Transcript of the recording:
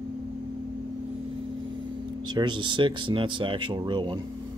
So there's the 6, and that's the actual real one.